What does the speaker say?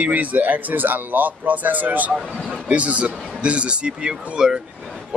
Series, the Axis Unlocked processors. This is a CPU cooler.